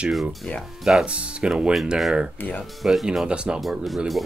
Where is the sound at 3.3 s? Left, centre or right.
Centre.